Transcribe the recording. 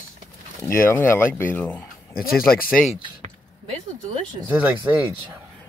Yeah, I don't think I like basil. It tastes like sage. Basil's delicious. It tastes like sage.